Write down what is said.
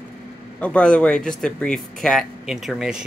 Oh, by the way, just a brief cat intermission.